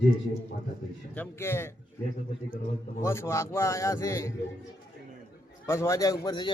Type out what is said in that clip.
જે છે માતા કહીશ. જેમ કે મેં અગરબત્તી કરવા 5 વાગવા આવ્યા છે, 5 વાગ્યા ઉપર થઈ.